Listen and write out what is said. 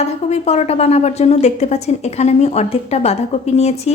বাঁধাকপির পরোটা বানাবার জন্য দেখতে পাচ্ছেন এখানে আমি অর্ধেকটা বাঁধাকপি নিয়েছি।